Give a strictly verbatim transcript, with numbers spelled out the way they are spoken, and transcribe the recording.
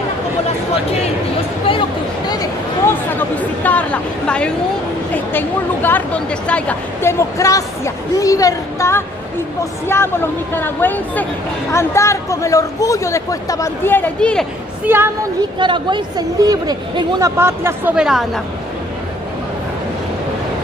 Como la sua gente, io spero che ustedes possano visitarla, ma in un, este, in un lugar donde salga democracia, libertà, y possiamo los nicaragüenses andar con el orgullo de questa bandiera e dire: siamo nicaragüenses libres en una patria soberana.